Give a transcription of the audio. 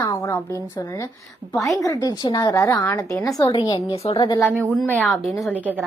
ஆகணும் அப்படின்னு சொன்னு பயங்கர டென்ஷன் ஆகுறாரு ஆனந்த். என்ன சொல்றீங்க, நீங்க சொல்றது எல்லாமே உண்மையா அப்படின்னு சொல்லி கேக்குறாங்க.